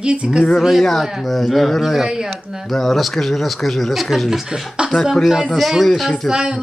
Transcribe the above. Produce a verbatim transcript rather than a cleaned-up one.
Невероятно, Да. невероятно. Невероятно. Да, расскажи, расскажи, расскажи. Так А сам приятно хозяин слышать. Хасай.